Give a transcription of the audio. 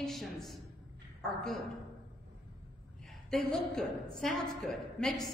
Are good. They look good, sounds good, make